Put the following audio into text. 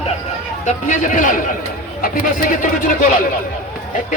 Da pia je pelalo. Api basa ke toke chule golalo.